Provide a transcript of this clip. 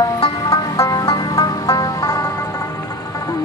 (no speech)